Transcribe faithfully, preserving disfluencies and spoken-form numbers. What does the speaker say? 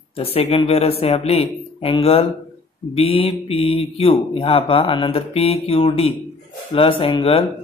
तर second pair असते आपली angle B P Q ह्या पहा आणि नंतर P Q D plus angle.